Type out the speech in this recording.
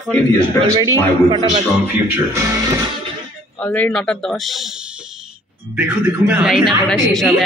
India's best plywood for strong future. Already 9:10। দেখো দেখো। জানি না কটা শেষ হবে।